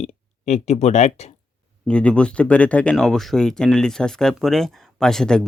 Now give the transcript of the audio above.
একটি প্রোডাক্ট। যদি বুঝতে পেরে থাকেন, অবশ্যই চ্যানেলটি সাবস্ক্রাইব করে পাশে থাকবেন।